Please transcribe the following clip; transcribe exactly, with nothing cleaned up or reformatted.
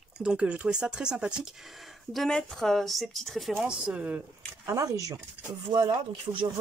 Donc euh, je trouvais ça très sympathique de mettre euh, ces petites références euh, à ma région. Voilà, donc il faut que je